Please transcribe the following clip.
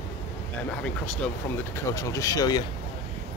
Having crossed over from the Dakota, I'll just show you.